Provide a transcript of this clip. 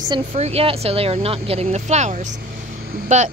And fruit yet, so they are not getting the flowers. But